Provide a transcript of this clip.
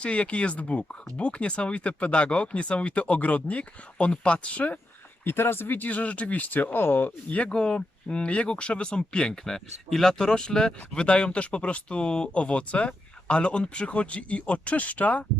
Jaki jest Bóg? Bóg niesamowity pedagog, niesamowity ogrodnik. On patrzy i teraz widzi, że rzeczywiście, o, jego krzewy są piękne. I latorośle wydają też po prostu owoce, ale on przychodzi i oczyszcza.